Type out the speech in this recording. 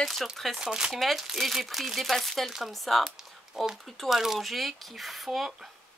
Sur 13 cm et j'ai pris des pastels comme ça, en plutôt allongé, qui font.